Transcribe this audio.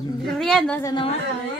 Riéndose nomás.